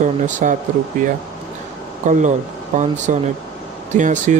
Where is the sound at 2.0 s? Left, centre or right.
Right.